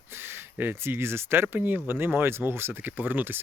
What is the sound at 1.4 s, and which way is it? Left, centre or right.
Speech, right.